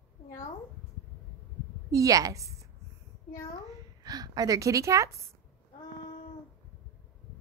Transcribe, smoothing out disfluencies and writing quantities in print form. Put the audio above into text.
No. Yes. No. Are there kitty cats?